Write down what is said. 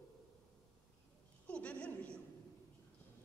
Who did hinder you?